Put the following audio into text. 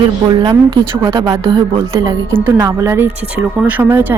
বললাম কিছু কথা বাধ্য হয়ে বলতে লাগে, কিন্তু না বলারই ইচ্ছে ছিল। কোনো সময়ও।